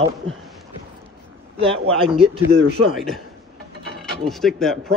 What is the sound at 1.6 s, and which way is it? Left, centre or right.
Speech, centre.